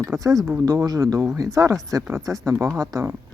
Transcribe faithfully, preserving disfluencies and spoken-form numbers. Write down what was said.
Процес був дуже довгий. Зараз цей процес набагато.